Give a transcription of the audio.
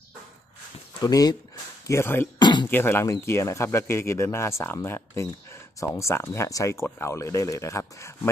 ตัวนี้เกียร์ถอยหลัง1เกียร์นะครับ แล้วเกียร์เดินหน้า3นะฮะ1 2 3นะฮะใช้กดเอาเลยได้เลยนะครับ